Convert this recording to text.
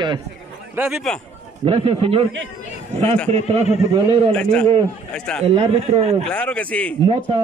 Gracias, Pipa. Gracias, señor Sastre, trabajo futbolero, al amigo. Ahí está. El árbitro. Claro que sí. Mota.